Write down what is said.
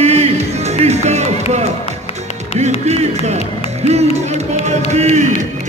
Christophe du team du Montmorency.